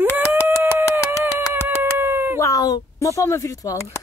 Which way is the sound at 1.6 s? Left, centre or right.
Right.